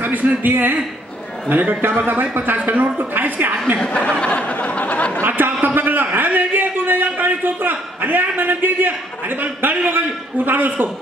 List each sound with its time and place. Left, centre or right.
0.0 s a man's voice: right
3.8 s speech: left
4.3 s a sound: left
5.2 s speech: right
5.8 s a sound: right
6.1 s a man's voice: right